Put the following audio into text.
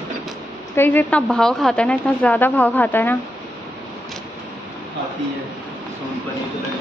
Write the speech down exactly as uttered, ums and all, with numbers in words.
कहीं से इतना भाव खाता है ना, इतना ज़्यादा भाव खाता है ना। आती है सोनपरी।